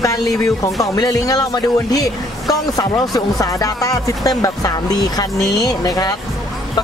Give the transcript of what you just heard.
การรีวิวของกล่อง Mirror Link แล้วเรามาดูกันที่กล้อง 360 องศา Data System แบบ 3D คันนี้นะครับ